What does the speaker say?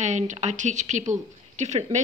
And I teach people different